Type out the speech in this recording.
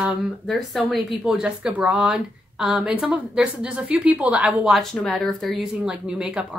There's so many people, Jessica Braun, and there's a few people that I will watch no matter if they're using like new makeup or